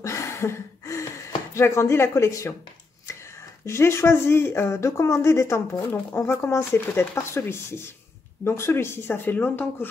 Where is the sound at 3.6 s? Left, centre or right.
Left.